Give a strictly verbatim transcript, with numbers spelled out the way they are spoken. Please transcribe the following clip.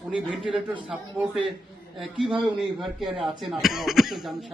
উনি ভেন্টিলেটর সাপোর্টে কিভাবে উনি এভার কেয়ারে আছেন আপনারা অবশ্যই জানেন।